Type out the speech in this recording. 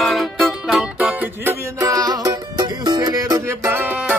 Dá um toque divinal e o celeiro de bar.